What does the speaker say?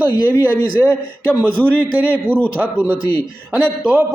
તો એવી આવી છે કે મજૂરી કરીએ પૂરું થતું નથી અને તો.